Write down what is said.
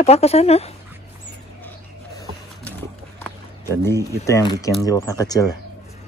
Apa ke sana? Jadi itu yang bikin jeruknya kecil ya?